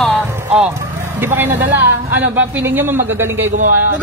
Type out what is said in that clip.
Oh, hindi pa kayo nadala ah. Ano ba, feeling nyo magagaling kayo gumawa ng